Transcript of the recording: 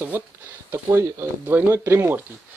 Вот такой двойной примордий.